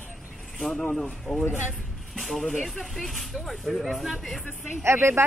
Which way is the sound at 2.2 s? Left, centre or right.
Centre.